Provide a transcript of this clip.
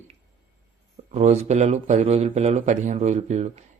రోజు పిల్లలు, 10 రోజుల పిల్లలు, 15 రోజుల పిల్లలు.